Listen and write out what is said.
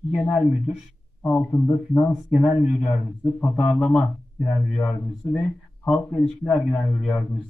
Genel Müdür, altında Finans Genel Müdür Yardımcısı, Pazarlama Genel Müdür Yardımcısı ve Halkla İlişkiler Genel Müdür Yardımcısı.